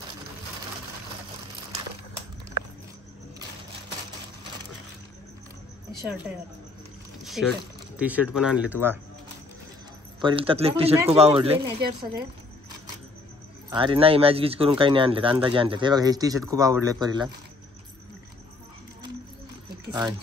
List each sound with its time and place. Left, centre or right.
6.0 s speech: centre
7.5 s speech: centre
10.2 s speech: centre
13.7 s speech: centre
19.9 s speech: centre